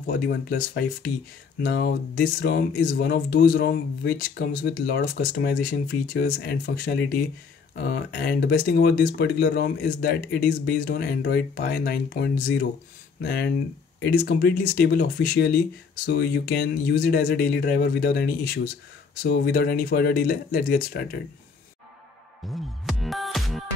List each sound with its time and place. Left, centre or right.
0.0 s speech: left
22.4 s music: centre